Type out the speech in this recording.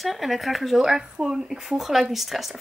En ik krijg er zo erg gewoon, ik voel gelijk die stress.